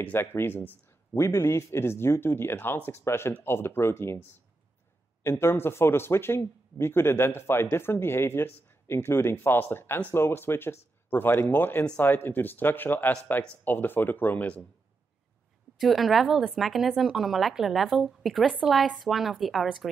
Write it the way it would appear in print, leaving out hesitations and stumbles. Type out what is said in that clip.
Exact reasons. We believe it is due to the enhanced expression of the proteins. In terms of photoswitching, we could identify different behaviors, including faster and slower switchers, providing more insight into the structural aspects of the photochromism. To unravel this mechanism on a molecular level, we crystallized one of the RS-green.